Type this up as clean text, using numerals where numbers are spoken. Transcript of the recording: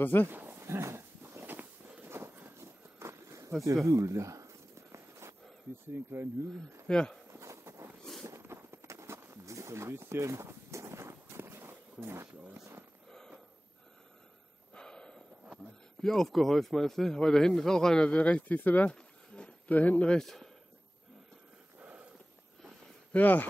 Was ist? Was Der Hügel da. Siehst du den kleinen Hügel? Ja. Sieht so ein bisschen komisch aus. Wie aufgehäuft, meinst du? Aber da hinten ist auch einer, der rechts, siehst du da? Da hinten rechts. Ja.